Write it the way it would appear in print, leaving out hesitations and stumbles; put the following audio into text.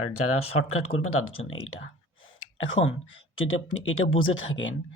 যারা শর্টকাট করবেন তাদের জন্য এইটা। এখন যদি আপনি এটা বুঝে থাকেন।